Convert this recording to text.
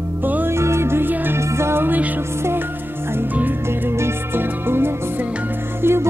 Пойду я, залишу все, а вітер листя унесе. Любов.